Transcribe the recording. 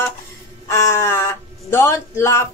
Don't Laugh.